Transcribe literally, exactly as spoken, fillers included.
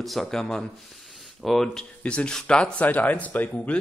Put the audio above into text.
Zackermann. Und wir sind Startseite eins bei Google.